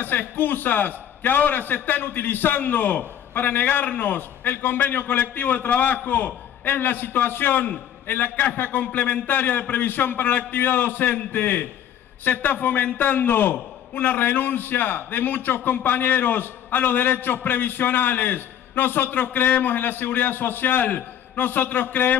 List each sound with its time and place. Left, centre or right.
0.0 s a man's voice: left